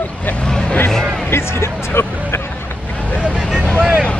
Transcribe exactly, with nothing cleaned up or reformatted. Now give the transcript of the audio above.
He's, he's getting towed back.